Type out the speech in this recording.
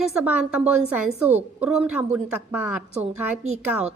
ทศบาลตำบลแสนสุข ร่วมทำบุญตักบาตรส่งท้ายปีเก่า